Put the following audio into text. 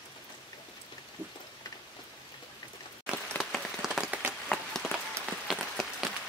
(no speech)